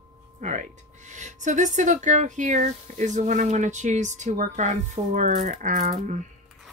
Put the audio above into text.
All right, so this little girl here is the one I'm going to choose to work on for.